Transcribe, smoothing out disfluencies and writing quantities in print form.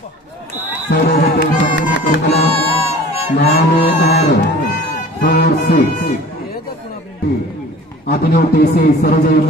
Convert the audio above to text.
4-6 4-6. Abhinav TC serve ചെയ്യുന്നു.